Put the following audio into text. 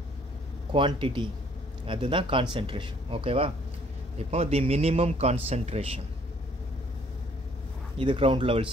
Quantity, அதுதான் concentration. ஓகேவா? இப்போ தி மினிமம் கான்சன்ட்ரேஷன், இது கிரவுண்ட் லெவல்.